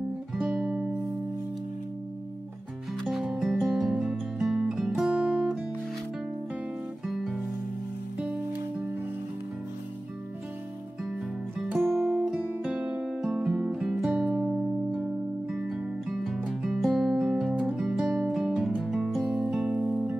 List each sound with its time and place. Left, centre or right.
0.6 s music: centre
3.0 s music: centre
5.1 s music: centre
7.1 s music: centre
11.8 s music: centre
12.2 s music: centre
14.4 s music: centre